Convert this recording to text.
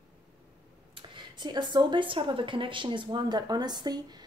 See, a soul-based type of a connection is one that honestly,